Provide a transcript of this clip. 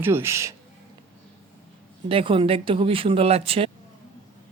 Juice. দেখুন, দেখতে খুবই সুন্দর লাগছে।